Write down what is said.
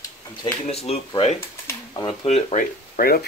I'm taking this loop, right? I'm going to put it right up